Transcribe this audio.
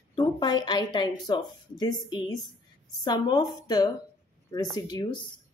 2 pi I times of this is sum of the residues.